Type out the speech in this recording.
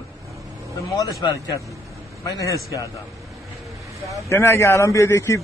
به مالش برکت می‌ده. من اینو حس کردم. یعنی اگه الان بیاد یکی.